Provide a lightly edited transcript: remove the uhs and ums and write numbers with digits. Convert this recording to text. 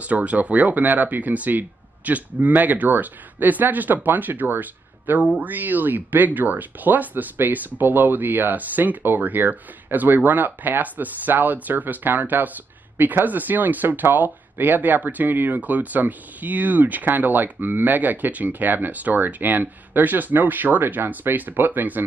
Storage. So if we open that up, you can see just mega drawers. It's not just a bunch of drawers, they're really big drawers, plus the space below the sink over here. As we run up past the solid surface countertops, because the ceiling's so tall, they had the opportunity to include some huge kind of like mega kitchen cabinet storage, and there's just no shortage on space to put things in.